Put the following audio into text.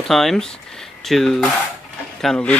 Times to kind of lube.